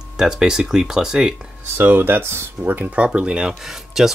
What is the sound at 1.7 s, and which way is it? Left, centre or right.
Speech, right.